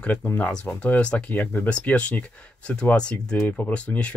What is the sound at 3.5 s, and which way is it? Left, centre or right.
Speech, left.